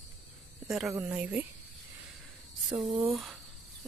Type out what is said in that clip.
దొరగున్నాయి ఇవి. సో.